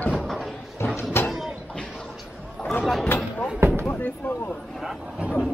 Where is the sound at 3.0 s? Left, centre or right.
Left.